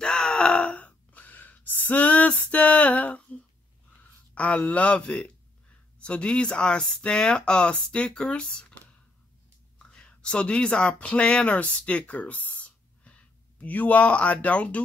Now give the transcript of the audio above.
Sister. I love it. So these are stickers. So these are planner stickers. You all, I don't do